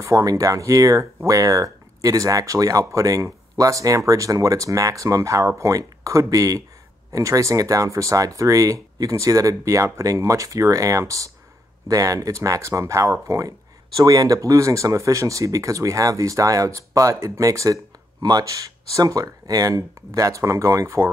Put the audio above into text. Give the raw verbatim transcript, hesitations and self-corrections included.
Forming down here, where it is actually outputting less amperage than what its maximum power point could be. And tracing it down for side three, you can see that it'd be outputting much fewer amps than its maximum power point. So we end up losing some efficiency because we have these diodes, but it makes it much simpler, and that's what I'm going for.